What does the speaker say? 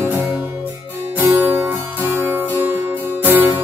(no speech)